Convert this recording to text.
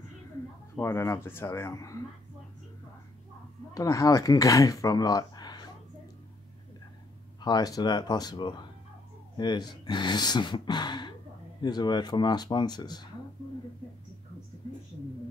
That's why I don't have the telly on. Don't know how they can go from like highest alert possible. Here's a word from our sponsors.